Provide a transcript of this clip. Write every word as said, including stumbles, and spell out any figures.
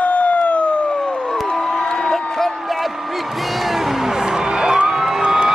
The comeback begins!